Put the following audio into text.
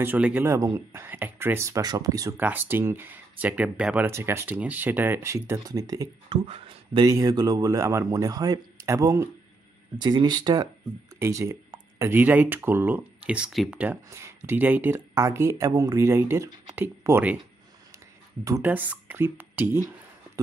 চলে গেল এবং অ্যাক্ট্রেস বা সব কিছু কাস্টিং যে একটা ব্যাপার আছে কাস্টিংয়ের, সেটা সিদ্ধান্ত নিতে একটু দেরি হয়ে গেলো বলে আমার মনে হয়। এবং যে জিনিসটা এই যে রিরাইট করলো স্ক্রিপ্টটা, রিরাইটের আগে এবং রিরাইটের ঠিক পরে দুটা স্ক্রিপ্টই।